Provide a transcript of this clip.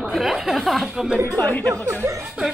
रहा है, आंखों में भी पानी टपक रहा है।